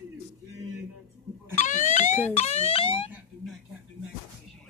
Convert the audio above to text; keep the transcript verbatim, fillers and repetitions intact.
Because